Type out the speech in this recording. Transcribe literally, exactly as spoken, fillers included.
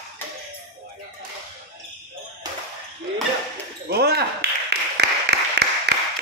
Bola.